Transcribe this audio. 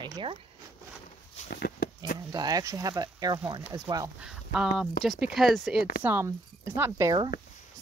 Right here. And I actually have an air horn as well. Just because it's not bare.